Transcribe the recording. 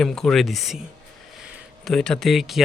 করে দিছি। তো এটাতে কি